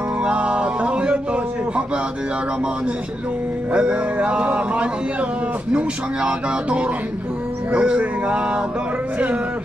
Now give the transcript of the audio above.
Habe de yaga mani lo. Nungsang yaga dorang. Nungsang yaga dorang.